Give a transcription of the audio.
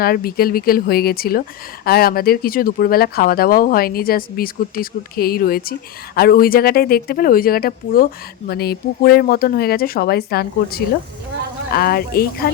আর বিকেল বিকেল হয়ে গেছিলো, আর আমাদের কিছু দুপুরবেলা খাওয়া দাওয়াও হয়নি, জাস্ট বিস্কুট টিস্কুট খেয়েই রয়েছি। আর ওই জায়গাটাই দেখতে পেলে, ওই জায়গাটা পুরো মানে পুকুরের মতন হয়ে গেছে, সবাই স্নান করছিল। আর এইখান।